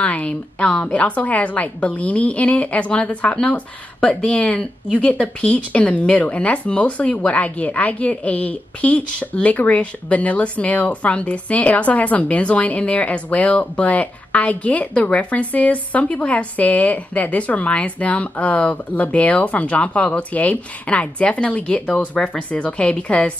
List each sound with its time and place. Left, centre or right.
0.0 s speech: left